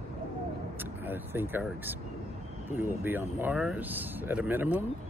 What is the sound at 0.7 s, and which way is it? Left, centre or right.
Speech, centre.